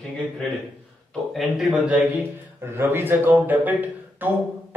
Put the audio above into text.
लिखेंगे क्रेडिट। तो एंट्री बन जाएगी Ravi's account debit to।